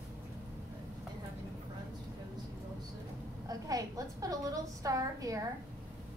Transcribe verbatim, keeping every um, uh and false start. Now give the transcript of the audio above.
And having friends because he loves it. Okay, let's put a little star here.